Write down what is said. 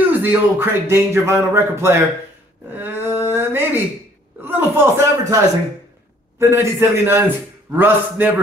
Use the old Craig Danger vinyl record player. Maybe a little false advertising. The 1979's Rust Never